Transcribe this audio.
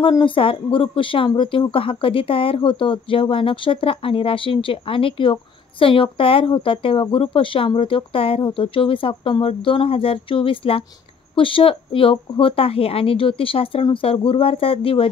नुसार गुरुपुष्य अमृत योग हा कधी तयार होतो? जेव्हा नक्षत्र आणि राशींचे अनेक योग संयोग तयार होतात तेव्हा गुरुपुष्य अमृत योग तयार होतो. 24 ऑक्टोबर 2024ला पुष्य योग होत आहे आणि ज्योतिषशास्त्रानुसार गुरुवारचा दिवस.